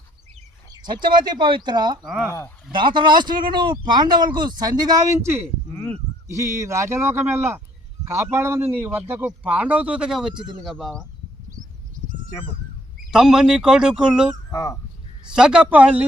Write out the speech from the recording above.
సత్యవతి పవిత్ర ధాతరాష్ట్రులను పాండవులకు సంధి గావించి ఈ రాజలోకమెల్లా కాపాడమని నీ వద్దకు పాండవ దూతగా వచ్చి తినిగా బావ. చెప్పు. తమ్మని కొడుకులు సగపాలి.